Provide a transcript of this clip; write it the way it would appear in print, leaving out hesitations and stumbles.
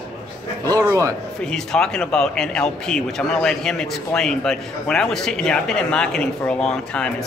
Hello, everyone. He's talking about NLP, which I'm going to let him explain. But when I was sitting here, I've been in marketing for a long time, and